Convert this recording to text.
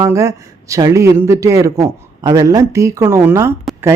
சளி இருந்துகிட்டே இருக்கும். அதெல்லாம் தீக்கணும்னா.